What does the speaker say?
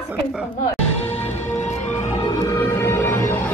장난.